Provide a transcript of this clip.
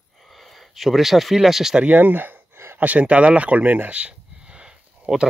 Sobre esas filas estarían asentadas las colmenas. Otra.